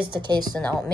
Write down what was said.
Is the case, then I'll